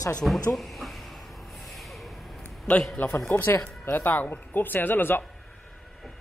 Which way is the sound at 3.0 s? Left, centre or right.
Left.